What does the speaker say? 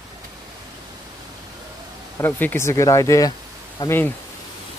I don't think it's a good idea. I mean,